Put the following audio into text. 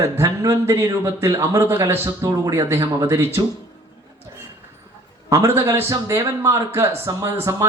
ധന്വന്തരി രൂപത്തിൽ അമൃത കലശത്തോടുകൂടി അദ്ദേഹം അവതരിച്ചു. അമൃതകലശം ദേവന്മാർക്ക്.